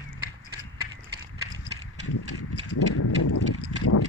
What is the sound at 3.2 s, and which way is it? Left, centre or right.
Horse, left.